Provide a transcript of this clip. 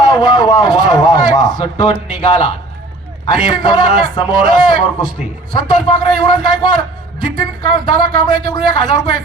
वा वा वा वा वा. सुटून निघाला. आणि पुन्हा समोर समोर कुस्ती. संतोष पाखरे, युवराज गायकवाड, जितीन दादा कांबळे यांच्याकडून 1000 रुपये.